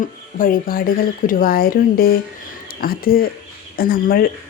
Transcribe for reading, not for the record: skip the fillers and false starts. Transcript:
വഴിപാടുകൾ ഗുരുവായൂരുണ്ട്. അത് നമ്മൾ.